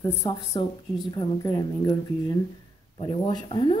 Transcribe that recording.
The Softsoap Juicy Pomegranate Mango Infusion Body Wash. I don't know.